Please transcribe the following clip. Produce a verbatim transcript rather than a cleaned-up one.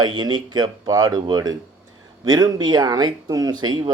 இனிக்கப் பாடுபடு. விரும்பிய அனைத்தும் செய்வ.